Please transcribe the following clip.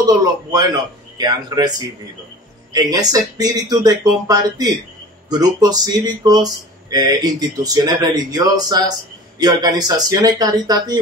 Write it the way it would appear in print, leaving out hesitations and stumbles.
Lo bueno que han recibido. En ese espíritu de compartir, grupos cívicos, instituciones religiosas y organizaciones caritativas.